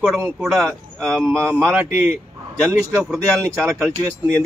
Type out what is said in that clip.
కూడా మాలాంటి జర్నలిస్టుల హృదయాల్ని చాలా కలిచివేస్తుంది.